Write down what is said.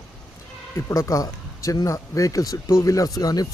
ఇప్పుడు ఒక చిన్న vehicles, two wheelers కానీ.